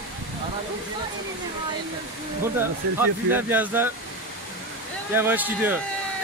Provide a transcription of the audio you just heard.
Burada hafifler biraz da yavaş gidiyor.